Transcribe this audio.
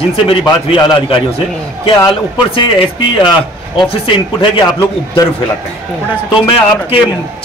जिनसे मेरी बात हुई आला अधिकारियों से कि ऊपर से एसपी ऑफिस से इनपुट है कि आप लोग उपद्रव फैलाते हैं, तो मैं आपके